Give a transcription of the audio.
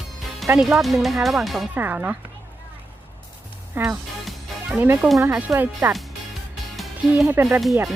กันอีกรอบนึงนะคะ ระหว่างสองสาวเนาะ อ้าว อันนี้แม่กุ้งนะคะ ช่วยจัด ที่ให้เป็นระเบียบ